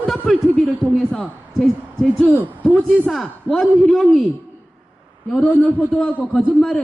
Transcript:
원더풀 TV를 통해서 제주 도지사 원희룡이 여론을 호도하고 거짓말을.